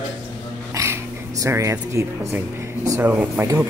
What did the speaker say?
Sorry, I have to keep pausing. So, my GoPro.